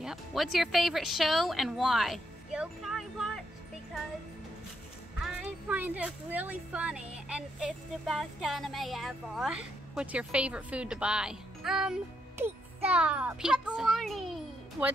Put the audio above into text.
Yep. What's your favorite show and why? Yo-kai Watch, because I find it really funny and it's the best anime ever. What's your favorite food to buy? Pizza. Pizza. Pepperoni. What's